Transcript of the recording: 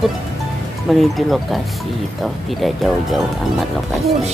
Menuju lokasi, toh tidak jauh-jauh amat lokasinya.